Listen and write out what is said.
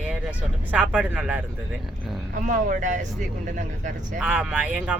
வேறு சொல்கிறது, சாப்பாடு நல்லா இருந்தது. அம்மாவோட அரிசி கொண்டு வந்து அங்கே கரைச்சேன். ஆமாம், எங்கள்.